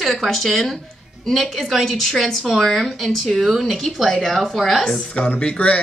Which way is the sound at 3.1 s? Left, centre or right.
Centre.